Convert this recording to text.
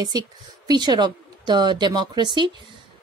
Basic feature of the democracy.